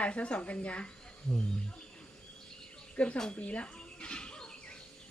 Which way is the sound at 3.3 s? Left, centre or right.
Left.